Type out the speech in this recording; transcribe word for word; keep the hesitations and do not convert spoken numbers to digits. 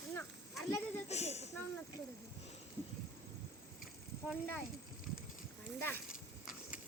अरे लगेच येतं ते. नाव नसतं. होंडा आहे. होंडा.